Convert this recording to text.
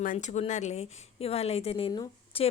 మంచిగున్నారులే. ఇవాళ అయితే నేను.